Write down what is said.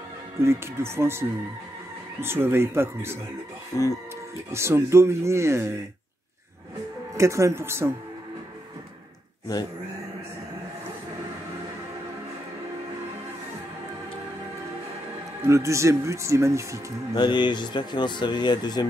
Que l'équipe de France ne se réveille pas comme ça. Ils sont dominés 80%. Ouais. Le deuxième but, il est magnifique. Hein, allez, j'espère qu'ils vont se réveiller à la deuxième.